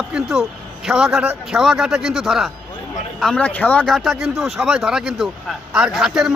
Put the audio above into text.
কিন্তু খেওয়াঘাটা কিন্তু ধরা, আমরা খেওয়াঘাটা কিন্তু সবাই ধরা কিন্তু, আর ঘাটের।